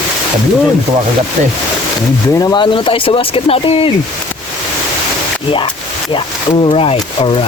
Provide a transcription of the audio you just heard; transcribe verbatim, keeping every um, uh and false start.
Sabi ko sa'yo, kumakagat eh. May buena mano na tayo sa basket natin. Yeah, yeah. Alright, alright.